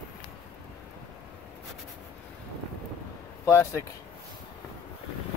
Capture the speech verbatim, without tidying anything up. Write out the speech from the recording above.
Plastic.